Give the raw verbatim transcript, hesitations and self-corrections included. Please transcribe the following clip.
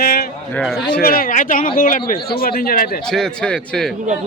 হ্যাঁ, শুক্রবার রাইতে আমার গরু লাগবে, শুক্রবার দিন যে রাইতে। ছে ছে ছে। শুক্রবার।